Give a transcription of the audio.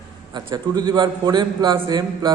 আচ্ছা, 2 to the power 4 m plus m plus।